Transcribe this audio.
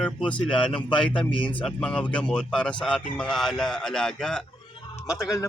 Po sila ng vitamins at mga gamot para sa ating mga alaga. Matagal na